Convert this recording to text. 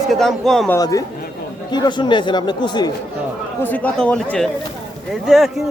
আজকে দাম কম বাবাজি। কি রসুন নিয়েছেন আপনি? কুচি? কুচি কত বলছে? এই যে।